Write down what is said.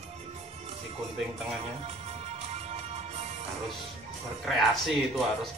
Digunting tengahnya, harus berkreasi, itu harus.